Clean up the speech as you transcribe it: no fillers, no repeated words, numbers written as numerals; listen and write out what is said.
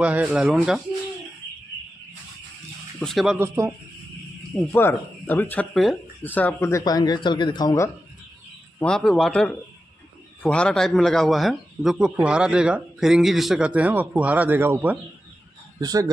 हुआ है लाइलॉन का। उसके बाद दोस्तों ऊपर अभी छत पे जैसे आपको देख पाएंगे, चल के दिखाऊंगा, वहाँ पे वाटर फुहारा टाइप में लगा हुआ है, जो कि वो फुहारा देगा, फिरंगी जिसे कहते हैं, वह फुहारा देगा ऊपर, जिससे।